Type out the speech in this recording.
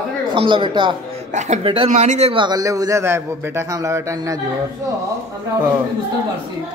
কামলা বেটা। Better money bag বার করলে বুঝা যায়, বেটা কামলা বেটা না জো। আমরা বুঝতে পারছি।